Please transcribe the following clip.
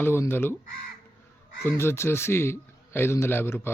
400, పుంజు వచ్చేసి 550 రూపాయలు.